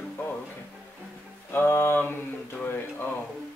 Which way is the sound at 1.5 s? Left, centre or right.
Left.